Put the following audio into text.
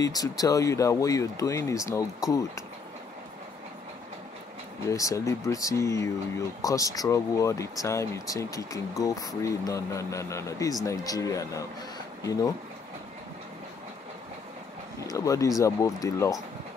To tell you that what you're doing is not good. You're a celebrity, you cause trouble all the time, you think you can go free. No, no, no, no, no. This is Nigeria now, you know. Nobody is above the law.